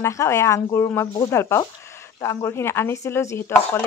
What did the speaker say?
নাখাওঁ, এই আঙুৰ মই বহুত ভাল পাওঁ। তো আঙুৰখিনি আনিছিলোঁ, যিহেতু অকলে।